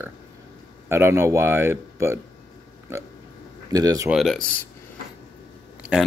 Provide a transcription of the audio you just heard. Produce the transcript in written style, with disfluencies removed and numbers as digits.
I don't know why, but it is what it is. And